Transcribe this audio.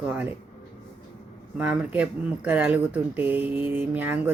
మామిడికాయ ముక్క తలుగుతుంటే ఈ మ్యాంగో.